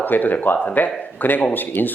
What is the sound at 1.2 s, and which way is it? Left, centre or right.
Speech, left.